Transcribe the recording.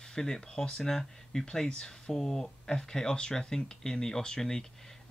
Philipp Hosiner, who plays for FK Austria, I think, in the Austrian League.